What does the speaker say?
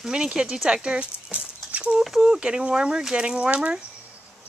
Minikit detector. Boop, boop, getting warmer, getting warmer.